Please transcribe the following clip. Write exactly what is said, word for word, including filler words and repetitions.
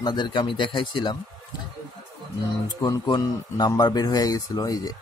আপনাদেরকে আমি দেখাইছিলাম কোন কোন নাম্বার বের হয়ে গেছিল। এই যে।